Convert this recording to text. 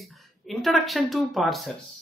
Introduction to parsers.